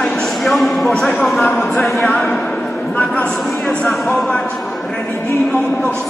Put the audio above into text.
Świąt Bożego Narodzenia nakazuje zachować religijną tożsamość.